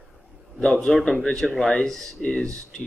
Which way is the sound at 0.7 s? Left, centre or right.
Centre.